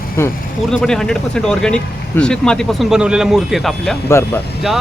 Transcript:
पूर्णपणे 100% ऑर्गॅनिक शेतमातीपासून बनवलेल्या मूर्ती आहेत आपल्या. बर बर. ज्या.